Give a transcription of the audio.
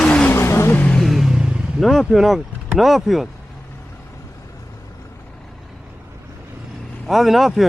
Ne yapıyorsun abi? Ne yapıyorsun? Abi ne yapıyorsun?